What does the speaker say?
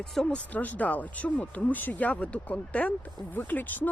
Цьому страждала. Чому? Тому що я веду контент виключно.